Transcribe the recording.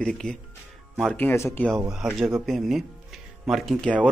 देखिए मार्किंग ऐसा किया हुआ है, हर जगह पे हमने मार्किंग किया है। और।